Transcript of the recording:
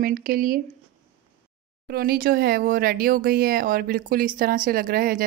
Minute के लिए। Macaroni जो है वो रेडी हो गई है और बिल्कुल इस तरह से लग रहा है।